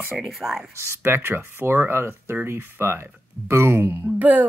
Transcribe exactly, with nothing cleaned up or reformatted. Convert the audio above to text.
thirty-five. Spectra, four out of thirty-five. Boom. Boom.